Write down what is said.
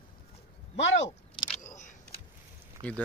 मारो। इधर।